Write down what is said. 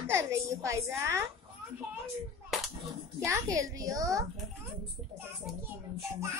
कर रही हो फाइजा? क्या खेल रही हो? जब उसको पता चला कि मैं।